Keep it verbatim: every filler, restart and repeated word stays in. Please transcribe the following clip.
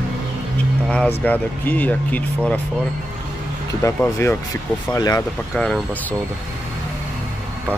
Tipo, tá rasgado aqui e aqui de fora a fora. Aqui dá pra ver, ó, que ficou falhada pra caramba a solda.